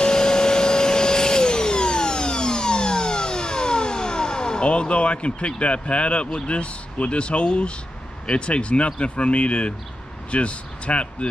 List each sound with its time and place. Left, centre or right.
0.0 s vacuum cleaner: centre
8.3 s speech: left